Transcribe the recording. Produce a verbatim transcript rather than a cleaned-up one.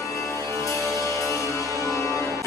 (no speech)